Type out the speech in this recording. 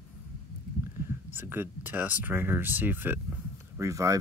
It's a good test right here to see if it revives.